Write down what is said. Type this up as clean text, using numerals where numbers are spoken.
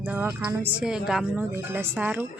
દવાખાનું છે ગામનું, એટલે સારું.